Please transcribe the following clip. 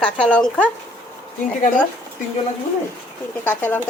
কাঁচা লঙ্কা। তিনটে কেন? তিনজন আছে বলে? তিনটে কাঁচা লঙ্কা।